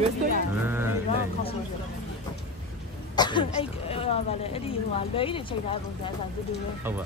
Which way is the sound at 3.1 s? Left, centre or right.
Centre.